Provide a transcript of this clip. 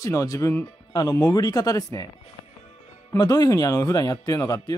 の自分、潜り方ですね。まあ、どういうふうに普段やってるのかっていう。